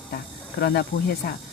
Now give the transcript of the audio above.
그러나 보혜사.